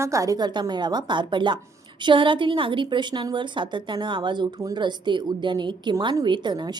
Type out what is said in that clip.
कार्यकर्ता मेळावा पार पडला. शहरातील नागरी प्रश्नांवर सातत्यानं आवाज उठवून रस्ते, उद्याने, किमान वेतन.